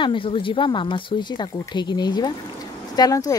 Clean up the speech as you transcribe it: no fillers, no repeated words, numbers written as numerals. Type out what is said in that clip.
ଆମେ ସବୁ ଯିବା। ମାମା ଶୋଇଛି, ତାକୁ ଉଠେଇକି ନେଇଯିବା। ଚାଲନ୍ତୁ।